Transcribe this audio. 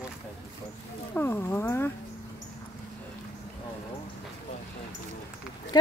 Aww.